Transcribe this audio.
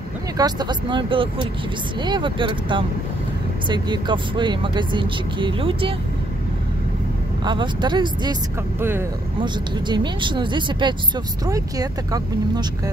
Но мне кажется, в основном Белокурихе веселее. Во-первых, там всякие кафе и магазинчики и люди. А во-вторых, здесь как бы, может, людей меньше, но здесь опять все в стройке. Это как бы немножко.